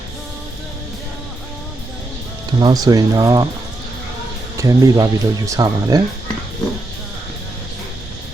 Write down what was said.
ဒီလောက်ဆိုရင်တော့ခဲမိသွားပြီလို့ယူဆပါတယ်။